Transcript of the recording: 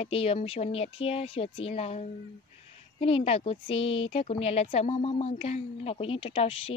Hais tias yuav mus xyuas niam thiab xyuas txiv lawm. Nyob li ntawm kuv txiv thiab kuv niam lawv txawm muaj mob muaj nkeeg los kuv yeej rau rau siab.